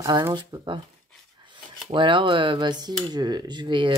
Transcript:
Ah non, je peux pas. Ou alors, bah si, je vais...